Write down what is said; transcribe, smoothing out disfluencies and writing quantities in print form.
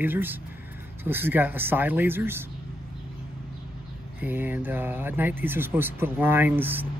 Lasers. So this has got a side lasers. And at night these are supposed to put lines.